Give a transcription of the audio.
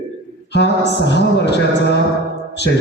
हा 6 वर्षाचा.